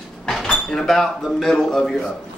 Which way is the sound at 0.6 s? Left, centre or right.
Centre.